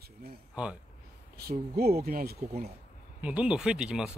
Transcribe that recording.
すよね。はい。すごい大きなんです、ここの。もうどんどん増えていきます。